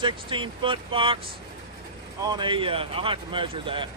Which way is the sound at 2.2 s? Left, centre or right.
Centre.